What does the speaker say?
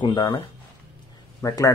உண்டான மெக்லாட்.